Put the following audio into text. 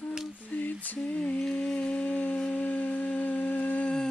Something to you.